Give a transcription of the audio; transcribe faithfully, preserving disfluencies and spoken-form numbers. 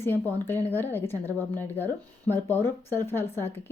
CM Pawan Kalyan గారు, అలాగే చంద్రబాబు నాయుడు గారు. మరి పౌర సరఫరాల శాఖకి.